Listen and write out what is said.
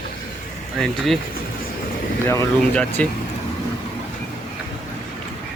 Entry, আমার room যাচ্ছি।